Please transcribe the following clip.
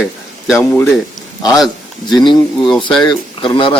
त्यामुळे आज जिनिंग व्यवसाय करणारा.